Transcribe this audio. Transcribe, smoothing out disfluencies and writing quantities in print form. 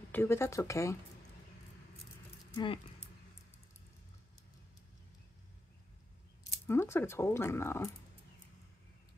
Do, but that's okay. All right. It looks like it's holding though.